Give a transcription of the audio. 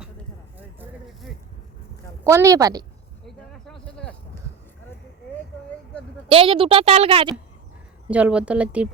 কোন দিকে পাটি? এই যে দুটো তাল গাছ। জল বোতলের।